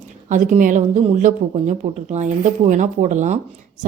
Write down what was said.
அதுக்கு மேலே வந்து முல்லைப்பூ கொஞ்சம் போட்டுருக்கலாம். எந்த பூ வேணால் போடலாம்.